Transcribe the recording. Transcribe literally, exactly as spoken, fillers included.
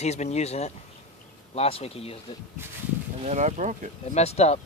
He's been using it. Last week he used it. And then I broke it. It messed up.